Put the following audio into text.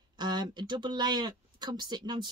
A double layer composite